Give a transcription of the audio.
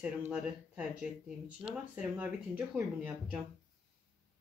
Serumları tercih ettiğim için ama serumlar bitince full bunu yapacağım.